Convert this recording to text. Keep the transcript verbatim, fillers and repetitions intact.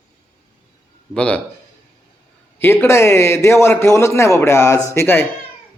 बघा, इकडे देवाला ठेवलंच नाही बाबड्या आज. हे काय?